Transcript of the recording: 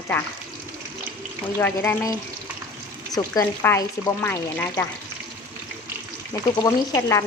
จ้ะ หมูยอจะได้ไม่สุกเกินไป สิบ่ไหม้อะนะจ้ะ แม่ตุ๊กก็บ่มีเคล็ดลับ